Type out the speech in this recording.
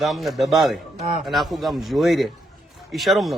ગામને દબાવે અને આખું ગામ જોઈ રે, એ શરમનો.